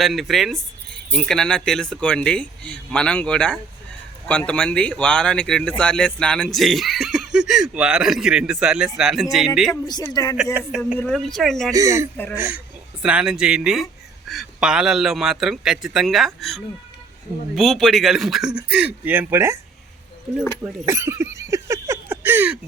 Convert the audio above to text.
చూడండి ఫ్రెండ్స్, ఇంకనన్నా తెలుసుకోండి. మనం కూడా కొంతమంది వారానికి 2 సార్లే స్నానం చేయి, వారానికి 2 సార్లే స్నానం చేయండి. ముసలి చేస్తారు, మీరు ముసలి చేస్తారు. స్నానం చేయండి. పాలల్లో మాత్రం ఖచ్చితంగా భూపొడి కలుపుకో. ఏం పొడి? పులుగు పొడి.